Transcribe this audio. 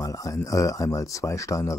Einmal zwei Steine.